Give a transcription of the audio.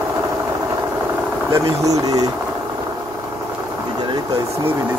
Let me hold the generator. It's moving.